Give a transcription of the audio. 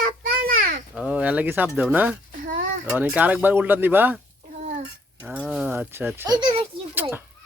ও, এর লাগি চাপ দেও না? অনেকে আরেকবার উল্টা দিবা। আচ্ছা আচ্ছা। কি করে?